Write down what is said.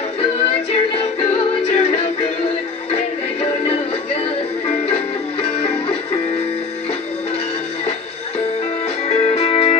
Good, you're no good, you're no good, baby, you're no good.